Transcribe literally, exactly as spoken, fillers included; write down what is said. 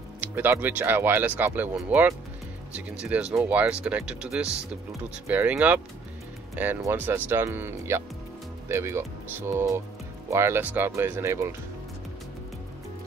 without which uh, wireless CarPlay won't work. As you can see, there's no wires connected to this. The Bluetooth's pairing up, and once that's done, yeah, there we go. So wireless CarPlay is enabled.